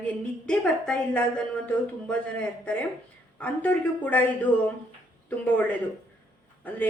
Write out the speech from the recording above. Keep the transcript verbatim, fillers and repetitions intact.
ನಿದ್ದೆ ಬರ್ತಾ ಇಲ್ಲ ಅನ್ನುವಂಥವ್ರು ತುಂಬ ಜನ ಇರ್ತಾರೆ, ಅಂಥವ್ರಿಗೂ ಕೂಡ ಇದು ತುಂಬ ಒಳ್ಳೆಯದು. ಅಂದರೆ.